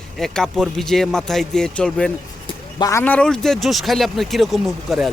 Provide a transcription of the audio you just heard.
কাপড় ভিজিয়ে মাথায় দিয়ে চলবেন, বা আনারস দিয়ে জুস খাইলে আপনার কীরকম উপকারে আসবে।